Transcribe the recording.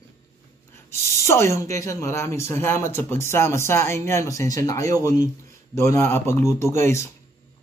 So yun guys, maraming salamat sa pagsama sa akin yan. Pasensya na kayo kung daw nakakapagluto guys.